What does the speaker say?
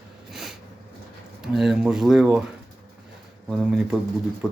Можливо, вони мені будуть.